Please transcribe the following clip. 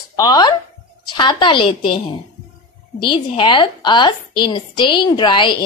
और छाता लेते हैं। These help us in staying dry.